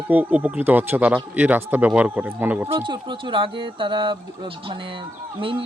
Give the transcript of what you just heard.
উপকৃত হচ্ছে তারা এই রাস্তা ব্যবহার করে মনে করছে? প্রচুর প্রচুর। আগে তারা মানে মেইনলি।